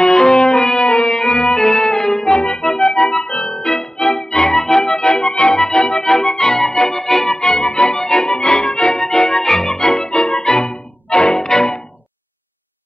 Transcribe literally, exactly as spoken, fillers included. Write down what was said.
(no speech)